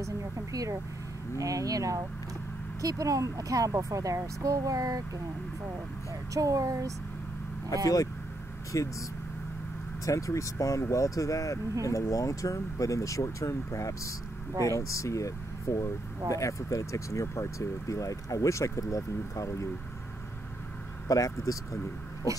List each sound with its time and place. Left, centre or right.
0.0 s speech: right
6.3 s speech: right
8.7 s speech: left
10.0 s speech: left
21.1 s speech: left